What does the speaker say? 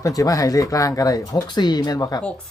เพิ่นสิมาให้เลขล่างก็ได้64แม่นบ่ครับ หก